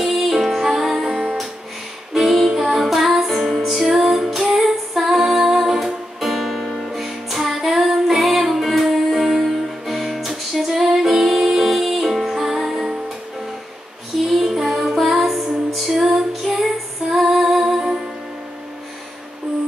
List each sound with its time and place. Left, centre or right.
0.0 s music: centre
1.0 s music: centre
2.1 s music: centre
14.1 s music: centre
16.2 s female singing: centre
17.0 s music: centre